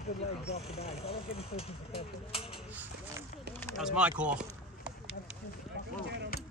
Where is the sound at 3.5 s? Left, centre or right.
Centre.